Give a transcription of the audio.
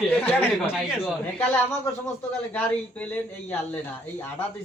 একালে আমাকে সমস্ত কালে গাড়ি পেলেন এই আনলে না এই আডা।